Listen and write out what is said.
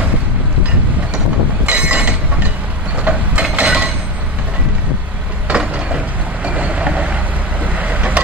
(no speech)